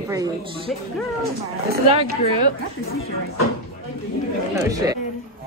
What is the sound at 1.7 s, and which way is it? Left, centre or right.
Speech, centre.